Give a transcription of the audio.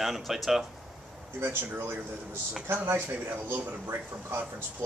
Down and play tough. You mentioned earlier that it was kind of nice maybe to have a little bit of break from conference play.